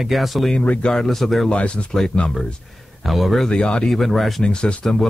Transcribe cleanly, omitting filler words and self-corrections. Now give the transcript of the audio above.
Gasoline regardless of their license plate numbers. However, the odd-even rationing system will